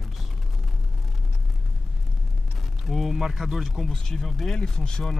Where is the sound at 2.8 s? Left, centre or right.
Centre.